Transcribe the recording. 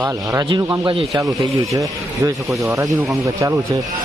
હાલ હરાજીનું કામકાજ એ ચાલુ થઈ ગયું છે. જોઈ શકો છો, હરાજીનું કામકાજ ચાલુ છે.